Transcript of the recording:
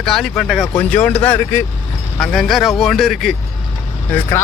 காலி பண்ணிட்டேங்க. கொஞ்சோண்டு தான் இருக்குது, அங்கங்கே ரவோண்டு இருக்குது.